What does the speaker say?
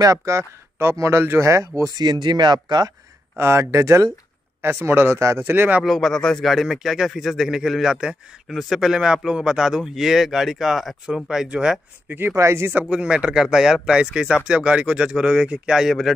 में आपका top model जो है वो CNG में आपका diesel S model होता है। तो चलिए मैं आप लोगों को बताता हूँ इस गाड़ी में क्या क्या फीचर्स देखने के लिए मिल जाते हैं। लेकिन उससे पहले मैं आप लोगों को बता दूँ ये गाड़ी का ex showroom price जो है, क्योंकि प्राइस ही सब कुछ मैटर करता है यार। प्राइस के हिसाब से आप गाड़ी को जज करोगे कि क्या ये बजट।